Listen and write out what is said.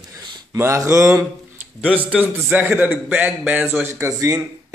Maar dus het is om te zeggen dat ik back ben, zoals je kan zien.